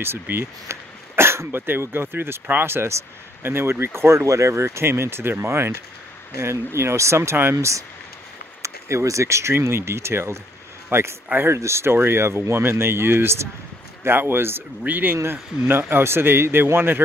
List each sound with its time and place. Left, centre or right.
0.0 s speech: right
7.5 s speech: right
14.8 s speech: right
15.9 s speech: right